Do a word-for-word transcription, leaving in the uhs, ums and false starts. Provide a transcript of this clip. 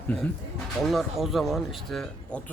Hı hı. Onlar o zaman işte otuz.